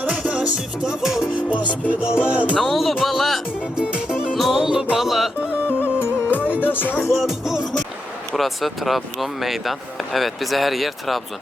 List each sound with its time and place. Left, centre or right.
0.1 s music: centre
1.9 s music: centre
2.6 s speech: centre
3.8 s music: centre
4.9 s speech: centre
5.6 s music: left
6.6 s music: left
7.1 s speech: centre